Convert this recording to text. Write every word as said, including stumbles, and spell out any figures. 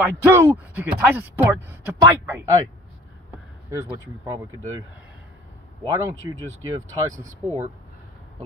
I do to get Tyson Sport to fight me? Hey, here's what you probably could do. Why don't you just give Tyson Sport a